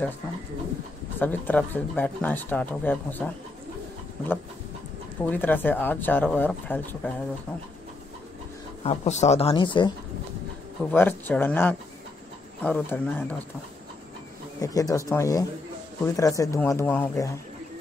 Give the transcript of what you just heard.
दोस्तों सभी तरफ से बैठना स्टार्ट हो गया भूसा, मतलब पूरी तरह से आग चारों ओर फैल चुका है दोस्तों। आपको सावधानी से ऊपर चढ़ना और उतरना है दोस्तों। देखिए दोस्तों ये पूरी तरह से धुआं धुआं हो गया है।